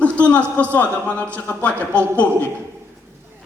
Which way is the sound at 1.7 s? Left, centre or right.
Right.